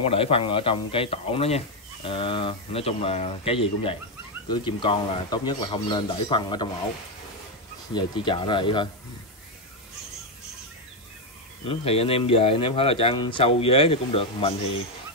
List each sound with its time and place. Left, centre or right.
0.0 s speech: centre
7.9 s speech: centre
11.6 s speech: centre